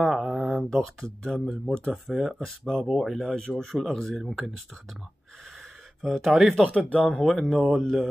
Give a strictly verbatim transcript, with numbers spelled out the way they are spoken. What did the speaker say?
عن ضغط الدم المرتفع، أسبابه وعلاجه، شو الأغذية اللي ممكن نستخدمها. فتعريف ضغط الدم هو إنه.